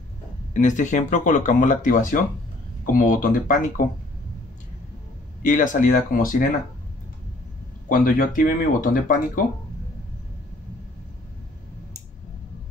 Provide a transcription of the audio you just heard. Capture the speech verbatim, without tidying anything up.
En este ejemplo colocamos la activación como botón de pánico y la salida como sirena. Cuando yo active mi botón de pánico,